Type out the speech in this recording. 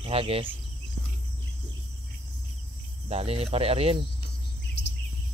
Hagis. Dali ni Pare Ariel.